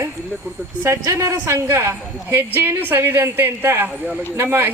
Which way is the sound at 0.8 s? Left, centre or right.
Right.